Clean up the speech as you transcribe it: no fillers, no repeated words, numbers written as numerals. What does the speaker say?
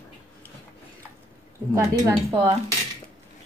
You got this one for.